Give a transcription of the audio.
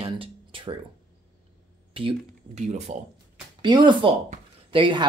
And true. Beautiful. Beautiful. There you have